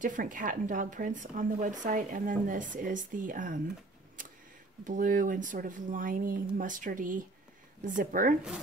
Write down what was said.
Different cat and dog prints on the website. And then this is the blue and sort of limey, mustardy zipper.